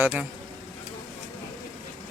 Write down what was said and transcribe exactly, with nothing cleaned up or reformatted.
ਸਕਦੇ ਹੋ।